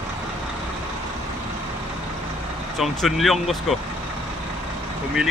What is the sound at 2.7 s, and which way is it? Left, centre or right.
Speech, centre.